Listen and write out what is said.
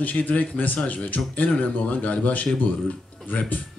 Şey direkt mesaj ve çok en önemli olan galiba şey bu. Rap.